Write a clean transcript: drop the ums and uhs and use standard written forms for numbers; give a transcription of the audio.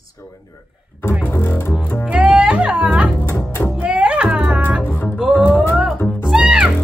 Let's go into it. All right. Yeah! Yeah! Oh!